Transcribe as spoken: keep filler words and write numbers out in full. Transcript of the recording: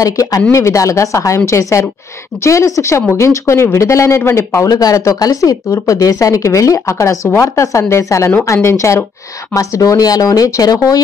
గారికి అన్ని విధాలుగా సహాయం చేశారు. జైలు శిక్ష ముగించుకుని విడుదలైనటువంటి పౌలు గారితో కలిసి తూర్పు దేశానికి వెళ్లి అక్కడ సువార్త సందేశాలను అందించారు. మసిడోనియాలోని చెరహోయ.